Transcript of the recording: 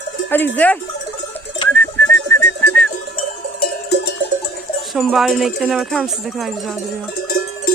Hadi güzel. Sonbahar renklerine bakar mısınız, ne kadar güzel duruyor.